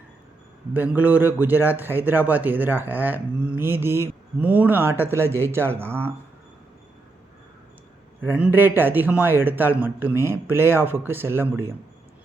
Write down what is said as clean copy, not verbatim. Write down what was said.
பெங்களூரு, குஜராத், ஹைதராபாத் எதிராக மீதி 3 ஆட்டத்தில் ஜெயித்தால்தான், ரன் ரேட் அதிகமாக எடுத்தால் மட்டுமே பிளே ஆஃபுக்கு செல்ல முடியும்.